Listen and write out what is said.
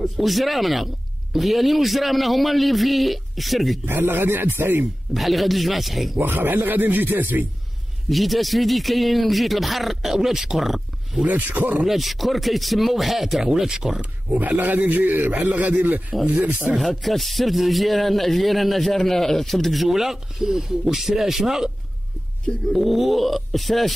والجرامنه الغيالين والجرامنه هما اللي في الشرقي. بحال غادي عند سحيم. بحال اللي غادي لجماعة سحيم. واخا بحال غادي نجي تاسفي. جيت اسفي دي كاين جيت البحر ولاد شكر. ولاد شكر. ولاد شكر كيتسموا بحاتره ولاد شكر. وبحال غادي نجي بحال غادي للسبت. هكا السبت جيراننا جارنا سبت كزوله والشراشمه والشراش.